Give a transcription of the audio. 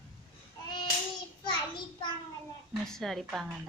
Miss அடிப்பாங்க. Miss அடிப்பாங்க.